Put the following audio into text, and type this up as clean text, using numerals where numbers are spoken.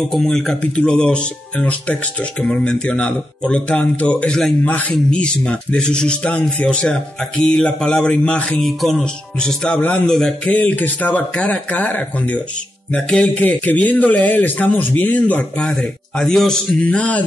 Como en el capítulo 2 en los textos que hemos mencionado. Por lo tanto, es la imagen misma de su sustancia. O sea, aquí la palabra imagen, iconos, nos está hablando de aquel que estaba cara a cara con Dios, de aquel que viéndole a él estamos viendo al Padre. A Dios nadie